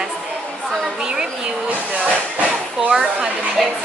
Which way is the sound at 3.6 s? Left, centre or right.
Centre.